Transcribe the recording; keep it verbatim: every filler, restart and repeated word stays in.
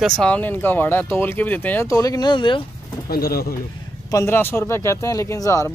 के सामने इनका वाड़ा है, तोल के भी देते हैं। तोल कितने देते हो? पंद्रह सौ। पंद्रह सौ रुपये कहते हैं, लेकिन हज़ार।